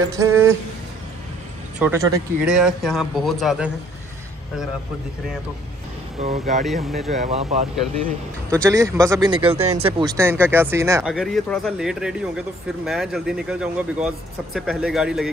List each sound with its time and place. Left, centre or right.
0.2 s speech: centre
1.8 s speech: centre
6.1 s speech: right
6.6 s speech: centre
7.1 s speech: right
8.6 s speech: centre